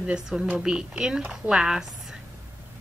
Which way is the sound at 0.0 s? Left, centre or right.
Centre.